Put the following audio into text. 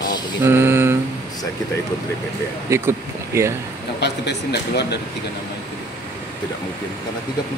Kita ikut DPP. Ikut, ya. Yang pasti pasti tidak keluar dari tiga nama itu. Tidak mungkin, karena 30.